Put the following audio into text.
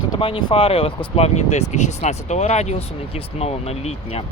Туманні фари, легкосплавні диски 16-го радіусу, на які встановлена літня.